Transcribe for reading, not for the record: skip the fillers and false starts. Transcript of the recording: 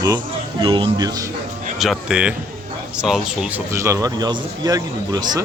Yoğun bir caddeye sağlı sollu satıcılar var. Yazlık bir yer gibi burası.